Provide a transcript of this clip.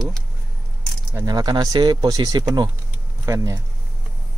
Dan nyalakan AC posisi penuh fan-nya.